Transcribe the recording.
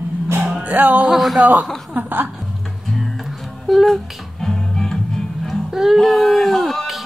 Oh no. Look. Look.